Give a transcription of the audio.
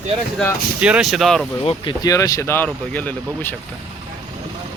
1310. 1310 रुपये. ओके, 1310 रुपये गेलेले बघू शकता.